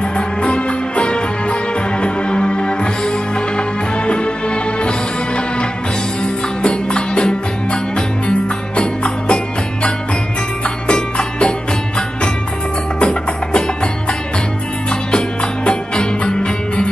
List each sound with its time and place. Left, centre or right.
0.4 s music: left
10.9 s music: left
13.0 s music: left
14.9 s music: left